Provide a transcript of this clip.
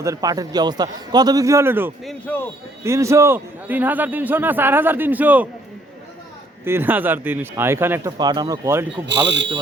পাটের কি অবস্থা, কত বিক্রি হলো? 300। 300, 3300 না 4300? 3300। এখানে একটা পাট আমরা কোয়ালিটি খুব ভালো দেখতে পাচ্ছি।